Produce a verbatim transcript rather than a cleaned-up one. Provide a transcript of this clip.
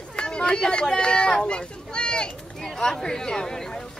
You just wanted to be taller. I heard you.